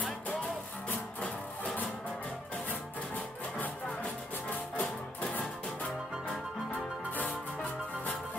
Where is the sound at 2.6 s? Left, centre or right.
Left.